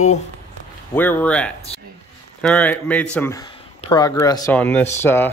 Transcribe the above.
Where we're at. All right, made some progress on this